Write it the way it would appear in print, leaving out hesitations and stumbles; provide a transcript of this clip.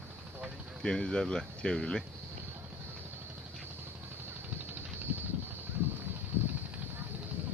Denizlerle çevrili.